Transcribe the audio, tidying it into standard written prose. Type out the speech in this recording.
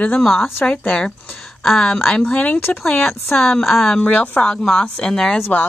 The moss right there. I'm planning to plant some real Frogmoss in there as well.